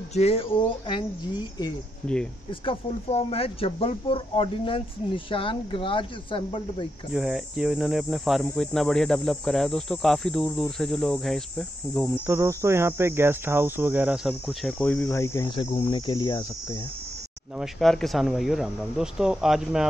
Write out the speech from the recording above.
JONGA जी। इसका full form है Jabalpur ordinance निशान garage assembled vehicle. जो है ये इन्होंने अपने फार्म को इतना बढ़िया डेवलप कराया दोस्तों, काफ़ी दूर दूर से जो लोग हैं इस पे घूमने। तो दोस्तों यहाँ पे गेस्ट हाउस वगैरह सब कुछ है, कोई भी भाई कहीं से घूमने के लिए आ सकते हैं। नमस्कार किसान भाइयों, राम राम। दोस्तों आज मैं